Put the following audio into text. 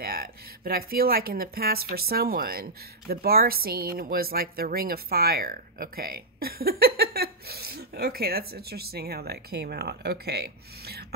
That. But I feel like in the past for someone, the bar scene was like the ring of fire. Okay. Okay, that's interesting how that came out. Okay.